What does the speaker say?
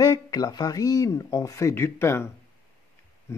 Avec la farine, on fait du pain.